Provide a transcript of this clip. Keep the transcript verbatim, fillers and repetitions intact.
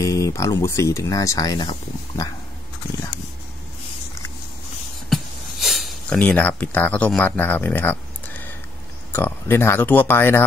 พระหลวงปู่ศรีถึงน่าใช้นะครับผมนะ นี่นะครับ ก็นี่นะครับปิดตาข้าวต้มมัดนะครับเห็นไหมครับ ก็เล่นหาทั่วๆไปนะครับ